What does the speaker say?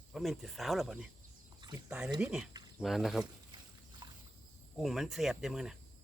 ว่าแม่นจะสาวแล้วบ่เนี่ย10ตายเลยดิเนี่ย มานะครับ กุ้งมันแสบเด้มือน่ะ